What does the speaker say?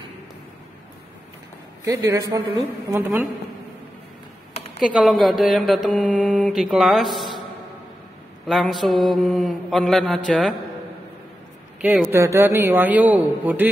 Oke, direspon dulu teman-teman. Oke, kalau nggak ada yang datang di kelas, langsung online aja. Oke, udah ada nih Wahyu, Budi.